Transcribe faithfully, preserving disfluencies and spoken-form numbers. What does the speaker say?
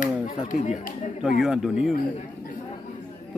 Στα στήθια του Αγίου Αντωνίου.